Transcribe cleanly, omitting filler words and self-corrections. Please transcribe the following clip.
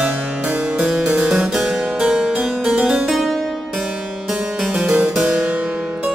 (no speech)